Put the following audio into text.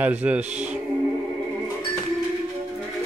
Has this.